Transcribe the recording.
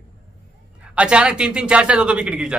अचानक 3-3 4-4 2-2 विकेट गिर जाते।